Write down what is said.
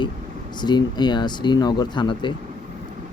শ্রীনগর থানাতে।